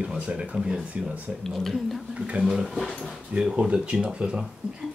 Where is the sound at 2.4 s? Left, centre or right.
Centre.